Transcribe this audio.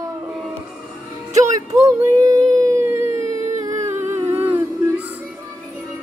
Joy Police!